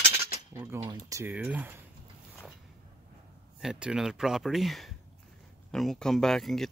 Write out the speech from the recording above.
We're going to head to another property and we'll come back and get